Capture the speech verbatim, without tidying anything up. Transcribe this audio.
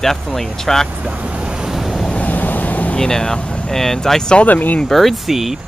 Definitely attract them, you know. And I saw them eating birdseed.